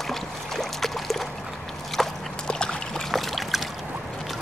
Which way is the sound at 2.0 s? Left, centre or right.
Centre.